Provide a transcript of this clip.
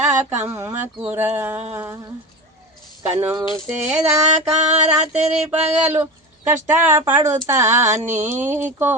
కమ్మకురా. కనుమూసేదాకా రాత్రి పగలు కష్టపడుతా నీకో.